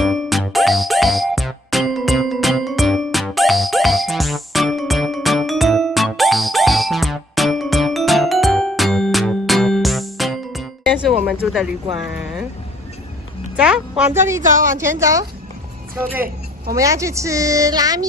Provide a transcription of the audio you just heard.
这是我们住的旅馆，走，往这里走，往前走。对。我们要去吃拉面。